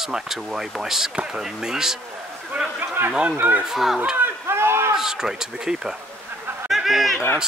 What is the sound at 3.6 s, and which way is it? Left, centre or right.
Speech, centre.